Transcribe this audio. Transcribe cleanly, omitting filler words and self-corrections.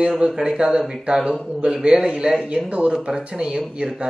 உயர்வு கிடைக்காத விட்டாலும் உங்கள் வேலையில எந்த ஒரு பிரச்சனையும் இருக்காது.